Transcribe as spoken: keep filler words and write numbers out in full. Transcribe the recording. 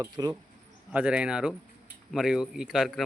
భక్తులు హాజరైనారు. మరియు ఈ కార్యక్రమం.